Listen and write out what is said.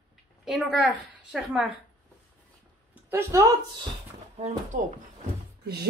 In elkaar, zeg maar. Dus dat. Helemaal top.